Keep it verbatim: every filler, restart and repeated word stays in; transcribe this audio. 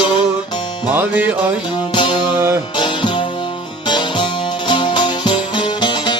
Mavi aynada.